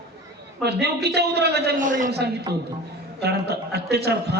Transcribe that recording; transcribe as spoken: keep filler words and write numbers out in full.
पण देवकीच्या उदराला जन्माला येऊन सांगितलं होतं, कारण तर अत्याचार फार.